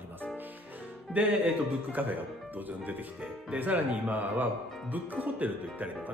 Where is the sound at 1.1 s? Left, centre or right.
Right.